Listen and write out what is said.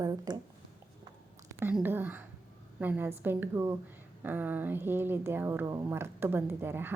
ಬರುತ್ತೆ. ಆ್ಯಂಡ್ ನನ್ನ ಹಸ್ಬೆಂಡ್ಗೂ ಹೇಳಿದ್ದೆ, ಅವರು ಮರೆತು ಬಂದಿದ್ದಾರೆ.